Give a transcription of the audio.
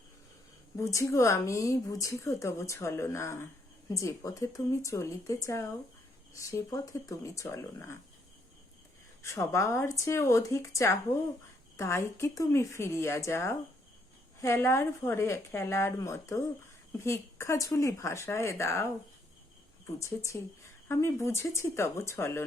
বুঝি গো আমি, বুঝি গো তব ছলনা, যে পথে তুমি চলিতে চাও সে পথে তুমি চলো না। সবার চেয়ে অধিক চাহ, তাই কি তুমি ফিরিয়া যাও? হেলার ভরে খেলার মতো ভিক্ষা ঝুলি ভাসায় দাও। বুঝেছি আমি, বুঝেছি তব ছলনা।